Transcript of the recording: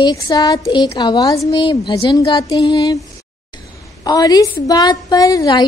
एक साथ एक आवाज में भजन गाते हैं और इस बात पर।